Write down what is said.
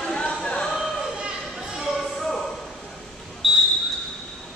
Let's go, let's go.